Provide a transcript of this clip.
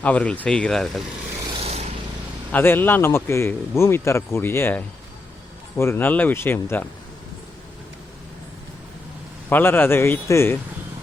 அவர்கள் செய்கிறார்கள். அதெல்லாம் நமக்கு பூமி தரக்கூடிய ஒரு நல்ல விஷயம்தான். பலர் அதை வைத்து.